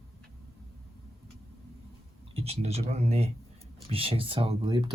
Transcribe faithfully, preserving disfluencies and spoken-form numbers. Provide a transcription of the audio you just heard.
İçinde acaba ne bir şey salgılayıp da